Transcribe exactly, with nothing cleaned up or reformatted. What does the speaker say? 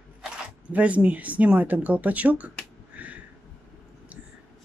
Возьми, снимай там колпачок.